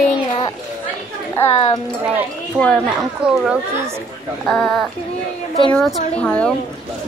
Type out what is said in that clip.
Up like for my uncle Roki's funeral tomorrow.